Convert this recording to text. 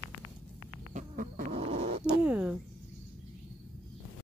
Yeah.